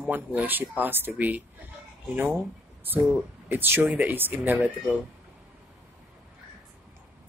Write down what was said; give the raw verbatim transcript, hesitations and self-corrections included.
Who actually passed away, you know. So it's showing that it's inevitable.